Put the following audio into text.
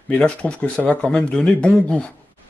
Mais là, je trouve que ça va quand même donner bon goût.